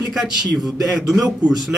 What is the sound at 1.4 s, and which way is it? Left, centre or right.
Speech, centre.